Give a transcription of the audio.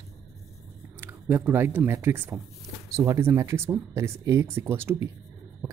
We have to write the matrix form. So what is the matrix form? That is AX equals to B. Okay.